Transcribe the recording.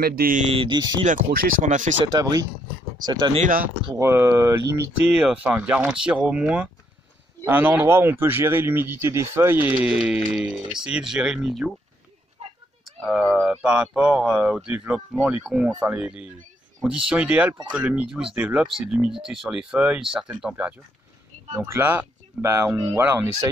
Mettre des fils accrochés, ce qu'on a fait cet abri cette année là, pour limiter, enfin garantir au moins un endroit où on peut gérer l'humidité des feuilles et essayer de gérer le mildiou par rapport au développement, les conditions idéales pour que le mildiou se développe, c'est de l'humidité sur les feuilles, certaines températures. Donc là, bah, on essaye.